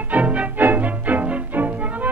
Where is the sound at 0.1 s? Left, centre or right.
Right.